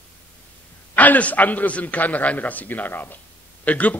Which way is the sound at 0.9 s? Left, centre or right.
Left.